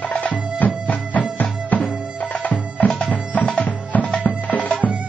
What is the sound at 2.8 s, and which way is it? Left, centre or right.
Music, centre.